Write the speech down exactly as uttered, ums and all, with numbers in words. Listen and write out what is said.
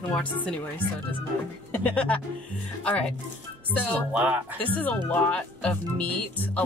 Gonna watch this anyway, so it doesn't matter. All right, so This is a lot. This is a lot of meat, a